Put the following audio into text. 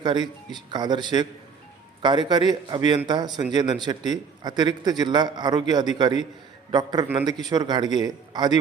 कादर शेख, कार्यकारी अभियंता संजय धनशेट्टी, अतिरिक्त जिल्हा आरोग्य अधिकारी डॉक्टर नंदकिशोर घाडगे आदी.